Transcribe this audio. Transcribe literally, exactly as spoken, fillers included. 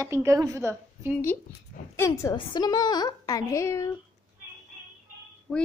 Stepping over the thingy into the cinema, and here we.